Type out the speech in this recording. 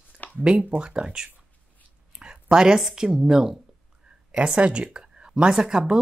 Bem importante. Parece que não. Essa é a dica. Mas acabamos.